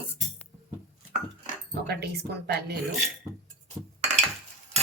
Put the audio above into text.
1 tea spoon పల్లీలు.